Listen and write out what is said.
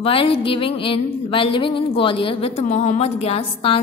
While living in Gwalior with Mohammad Ghiyas,